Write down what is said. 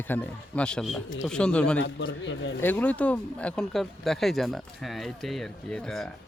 এখানে মাশাআল্লাহ খুব সুন্দর, মানে এগুলোই তো এখনকার দেখাই যায় না। হ্যাঁ, এটাই আর কি এটা।